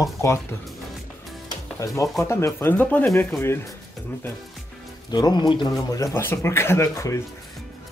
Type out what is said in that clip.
Mocota. Faz mocota mesmo. Foi antes da pandemia que eu vi ele. Faz muito tempo. Durou muito na minha mão, já passou por cada coisa.